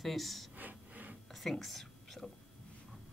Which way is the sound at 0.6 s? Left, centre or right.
Right.